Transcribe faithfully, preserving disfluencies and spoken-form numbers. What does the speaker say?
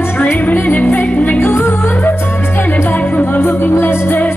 Dreaming and it picked me good. Standing back from the looking glass.